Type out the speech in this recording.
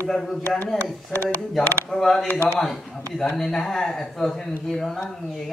දරුවෝ කියන්නේ ඉස්සර ඉතින් ජනප්‍රවාදයේ තමයි. අපි දන්නේ නැහැ ඇත්ත වශයෙන්ම කියනවා නම් ඒ.